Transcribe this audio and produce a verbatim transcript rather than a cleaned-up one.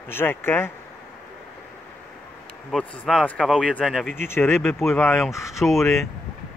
Rzekę, bo znalazł kawał jedzenia. Widzicie, ryby pływają, szczury.